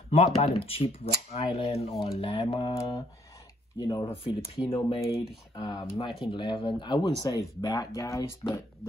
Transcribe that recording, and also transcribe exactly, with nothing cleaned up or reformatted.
Not like the cheap Rock Island or Llama, you know, the Filipino made um, nineteen eleven. I wouldn't say it's bad, guys, but.